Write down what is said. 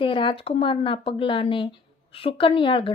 તે રાજકુમારના પગલાંને શુકનિયાળ.